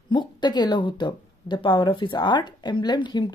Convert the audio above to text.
मुक्त केलं होतं. The power of his art emblazoned him.